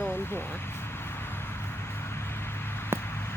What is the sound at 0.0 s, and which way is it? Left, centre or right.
Vehicle, left.